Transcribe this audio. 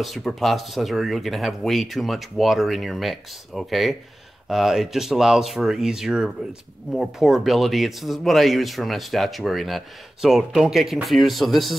superplasticizer, or you're going to have way too much water in your mix, okay? It just allows for easier, it's more pourability. It's what I use for my statuary and that. So don't get confused. So this is